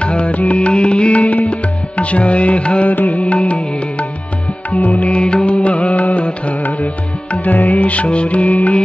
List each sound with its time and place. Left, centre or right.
0.0 s music: left
0.6 s music: left
4.6 s music: left